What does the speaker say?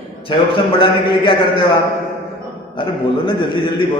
क्षयोपशम बढ़ाने के लिए क्या करते हो आप? अरे बोलो ना, जल्दी जल्दी बोलो।